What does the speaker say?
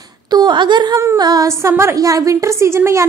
तो अगर हम समर या विंटर सीजन में यानी